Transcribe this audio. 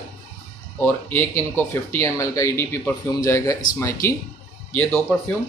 और एक इनको 50 ml का EDP perfume जाएगा इस्माइकी। ये दो परफ्यूम।